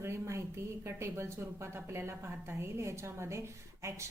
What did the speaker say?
सगळी माहिती एका टेबल स्वरूपात आपल्याला पाहता येईल. याच्यामध्ये ॲक्शन.